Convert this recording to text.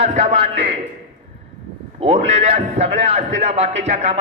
कामं आणले. उरलेल्या सगळ्या असलेल्या बाकीच्या कामा.